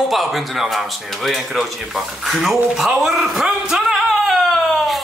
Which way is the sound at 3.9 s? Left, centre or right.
Centre.